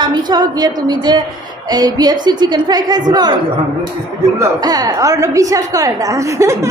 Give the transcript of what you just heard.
আমি সহ গিয়ে তুমি যে এই BFC chicken fry খাইছিল, হ্যাঁ, অর্ণব বিশ্বাস করে না।